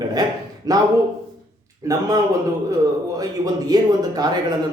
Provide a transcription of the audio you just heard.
ನಾವು ನಮ್ಮ ಒಂದು ಈ ಒಂದು ಏನು ಒಂದು ಕಾರ್ಯಗಳನ್ನು.